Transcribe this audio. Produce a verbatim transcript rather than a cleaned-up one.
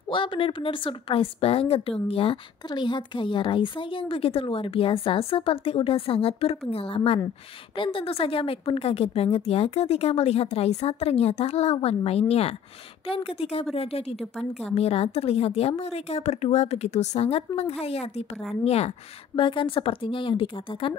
Wah, benar-benar surprise banget dong ya. Terlihat gaya Raisa yang begitu luar biasa, seperti udah sangat berpengalaman. Dan tentu saja Mike pun kaget banget ya ketika melihat Raisa ternyata lawan mainnya. Dan ketika berada di depan kamera terlihat ya mereka berdua begitu sangat menghayati perannya. Bahkan sepertinya yang dikatakan